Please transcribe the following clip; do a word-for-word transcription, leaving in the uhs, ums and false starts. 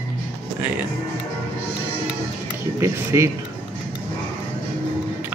Aí, ó. Que perfeito.